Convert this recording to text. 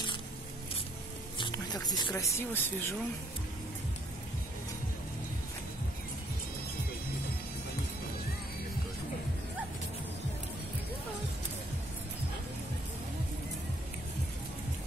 Ой, так здесь красиво, свежо.